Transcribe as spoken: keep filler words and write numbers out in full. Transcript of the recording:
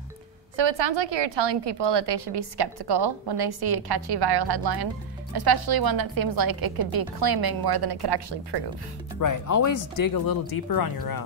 So it sounds like you're telling people that they should be skeptical when they see a catchy viral headline, especially one that seems like it could be claiming more than it could actually prove. Right, always dig a little deeper on your own.